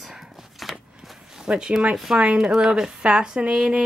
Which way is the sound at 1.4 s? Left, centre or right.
Centre.